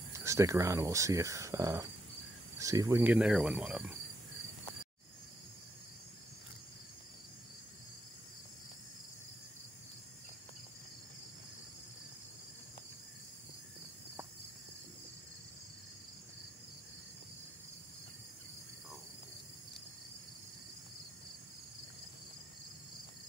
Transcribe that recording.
Stick around and we'll see if we can get an arrow in one of them.